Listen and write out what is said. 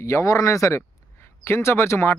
ఎవరినైనా సరే కించపరిచి.